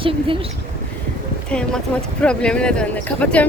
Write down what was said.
Kimdir? Matematik problemine döndü. Kapatıyorum.